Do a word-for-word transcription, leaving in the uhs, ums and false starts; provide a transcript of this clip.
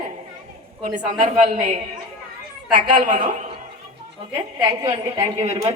కొన్ని సందర్భాలని తగ్గాలి మనం. Okay, thank you అండి, thank you very much.